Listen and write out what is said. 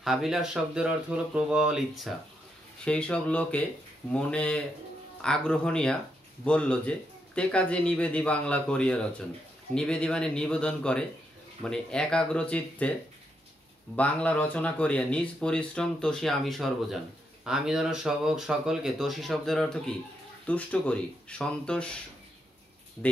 হাবিলাস শব্দের অর্থ হলো প্রবল ইচ্ছা। সেই সব লোকে মনে আগ্রহ নিয়া বলল যে তে কাজে নিবেদি বাংলা করিয়া রচন। নিবেদি মানে নিবেদন করে, মানে একাগ্র চিত্তে বাংলা রচনা করিয়া নিজ পরিশ্রম তোষী আমি সর্বজান। আমি যেন সকলকে, তোষী শব্দের অর্থ কি? তুষ্ট করি, সন্তোষ।